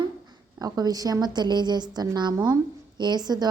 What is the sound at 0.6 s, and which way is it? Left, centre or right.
A woman's voice, right.